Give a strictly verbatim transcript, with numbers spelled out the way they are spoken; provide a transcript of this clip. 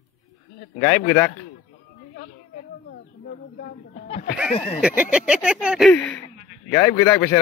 Gaib gedak. Gaib gedak besara.